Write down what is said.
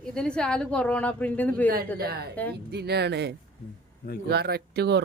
ഇതിന് ശാല് corona print എന്ന് പേരിട്ടത്. ഇതിനാണ് കറക്റ്റ്.